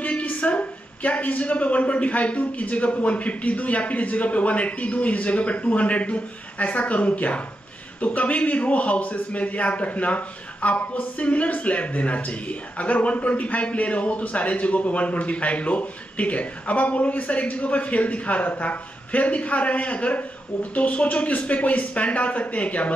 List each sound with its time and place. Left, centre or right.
0.0 s a man's voice: left